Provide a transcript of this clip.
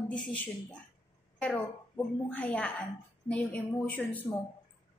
Magdesisyon ka. Pero, huwag mong hayaan na yung emotions mo.